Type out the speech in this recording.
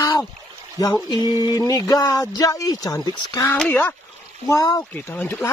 Yang ini gajah, ih cantik sekali ya. Wow, kita lanjut lagi.